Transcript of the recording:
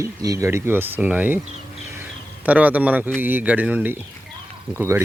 ఈ గడికి వస్తున్నాయి. తర్వాత మనకు ఈ గడి నుండి ఇంకో గడి.